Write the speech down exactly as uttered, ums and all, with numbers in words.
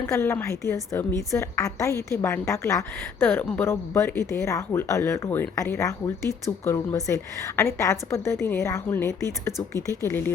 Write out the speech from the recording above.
कलाला माहिती असतं, मी जर आता इथे बाण टाकला तर बरोबर इथे राहुल अलर्ट होईल आणि राहुल तीच चूक करून बसेल आणि त्याच पद्धतीने राहुलने तीच चूक इथे केलेली.